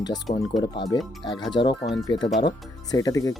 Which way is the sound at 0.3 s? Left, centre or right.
Left.